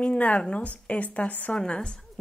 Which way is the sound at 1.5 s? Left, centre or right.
Left.